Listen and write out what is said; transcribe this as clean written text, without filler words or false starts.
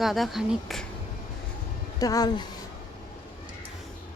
গাদা খানিক ডাল।